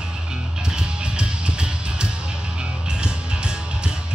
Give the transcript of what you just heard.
(no speech)